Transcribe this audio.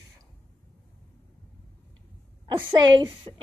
A safe.